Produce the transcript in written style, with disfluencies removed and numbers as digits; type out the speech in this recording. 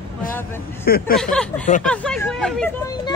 What happened? I'm like, where are we going now?